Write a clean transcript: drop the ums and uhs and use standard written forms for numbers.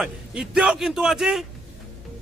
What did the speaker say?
এতিয়াও কিন্তু আজি।